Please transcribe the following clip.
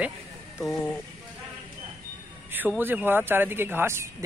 তো সবুজে ভরা চারিদিকে ঘাস।